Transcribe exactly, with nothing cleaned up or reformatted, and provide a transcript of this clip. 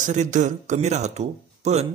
सरासरी दर कमी राहतो, पण.